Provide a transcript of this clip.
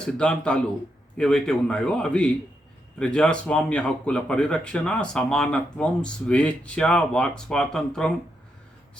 సిద్ధాంతాలు ఏవైతే ఉన్నాయో అవి ప్రజాస్వామ్య హక్కుల పరిరక్షణ, సమానత్వం, స్వేచ్ఛ, వాక్ స్వాతంత్రం,